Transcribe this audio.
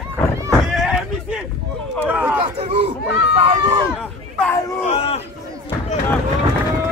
Écartez-vous! Barrez-vous! Barrez-vous!